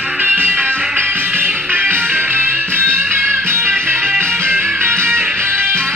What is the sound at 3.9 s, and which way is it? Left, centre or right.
Music, right.